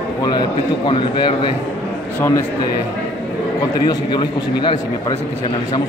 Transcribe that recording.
O la de Prieto con el Verde son contenidos ideológicos similares, y me parece que si analizamos